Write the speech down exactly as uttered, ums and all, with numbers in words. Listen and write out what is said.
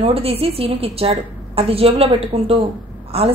Note తీసి సీనుకిచ్చాడు. అది జేబులో పెట్టుకుంటూ.